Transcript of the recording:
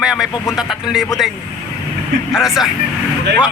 Maya may pupunta 3,000 din. Ano sa?